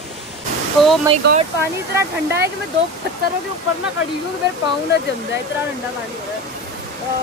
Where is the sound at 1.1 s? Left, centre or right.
Right.